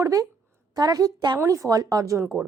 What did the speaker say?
করবে তারা ঠিক তেমনই ফল অর্জন করবে।